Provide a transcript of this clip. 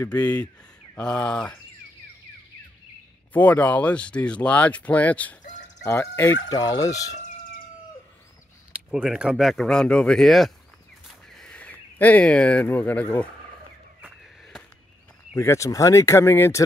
To be $4. These large plants are $8. We're going to come back around over here and we're going to go. We got some honey coming in today.